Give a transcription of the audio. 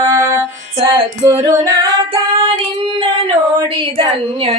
ಸದ್ಗುರುನಾಥ ನಿನ್ನ ನೋಡಿ ಧನ್ಯ.